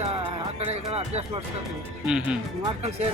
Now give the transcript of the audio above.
ಆ ಕಡೆ ಈ ಕಡೆ ಅಡ್ಜಸ್ಟ್ ಮಾಡಿಸ್ಕೊತೀವಿ. ಹ್ಞೂ ಹ್ಞೂ ಮಾಡ್ಕೊಂಡು ಸೇರ್.